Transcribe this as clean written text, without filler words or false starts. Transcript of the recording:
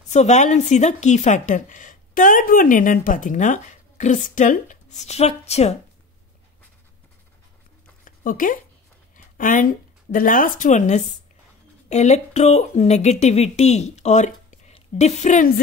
So valency தான் key factor. Third one என்னன்னு பார்த்தீங்கன்னா crystal structure. Okay, and the last one is electronegativity or difference.